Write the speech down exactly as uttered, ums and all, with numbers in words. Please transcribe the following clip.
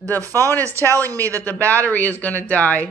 The phone is telling me that the battery is gonna die.